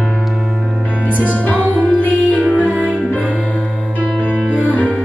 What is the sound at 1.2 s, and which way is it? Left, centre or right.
Music, left.